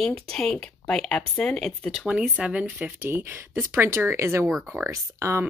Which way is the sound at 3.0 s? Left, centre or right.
Right.